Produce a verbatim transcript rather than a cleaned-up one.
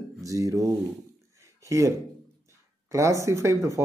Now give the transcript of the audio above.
zero. Here classify the.